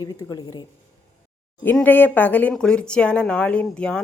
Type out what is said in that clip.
தெரிவித்துக் கொள்கிறேன். இன்றைய பகலின் குளிர்ச்சியான நாளின் தியான.